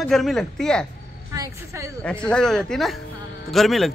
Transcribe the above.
गर्मी लगती है। हाँ, एक्सरसाइज हो जाती है ना, तो गर्मी लगती।